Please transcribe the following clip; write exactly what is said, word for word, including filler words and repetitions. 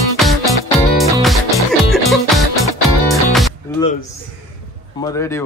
ल म रेडी।